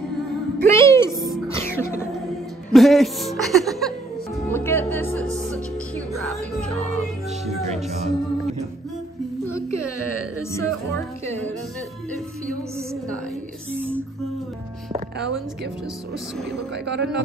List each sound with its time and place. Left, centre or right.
0.7 s music: centre
7.7 s speech: centre
9.7 s whimper: right
10.5 s music: centre
13.7 s music: centre
14.9 s music: right
16.7 s speech: right